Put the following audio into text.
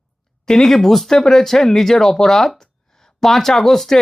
তিনি কি বুঝতে পেরেছেন নিজের অপরাধ? 5 আগস্টে।